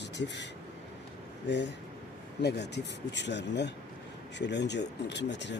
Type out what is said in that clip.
Pozitif ve negatif uçlarını şöyle önce multimetre.